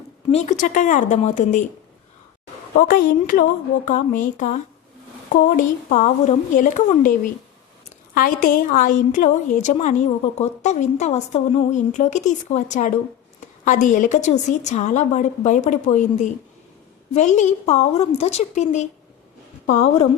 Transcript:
మీకు చక్కగా అర్థమవుతుంది. ఒక ఇంట్లో ఒక మేక, కోడి, పావురం, ఎలుక ఉండేవి. అయితే ఆ ఇంట్లో యజమాని ఒక కొత్త వింత వస్తువును ఇంట్లోకి తీసుకువచ్చాడు. అది ఎలుక చూసి చాలా భయపడిపోయింది. వెళ్ళి పావురంతో చెప్పింది. పావురం.